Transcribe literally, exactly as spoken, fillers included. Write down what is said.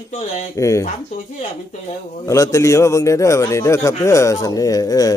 ตัวใหญ่ เออ สามตัวที่ใหญ่เป็นตัวใหญ่โอ้ย เอาลอตเตอรี่มาเบิ่งได้เด้อบัดนี้เด้อครับเด้อซั่นนี่เออ